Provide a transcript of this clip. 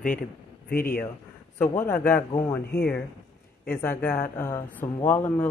Video. So what I got going here is I got some watermelon.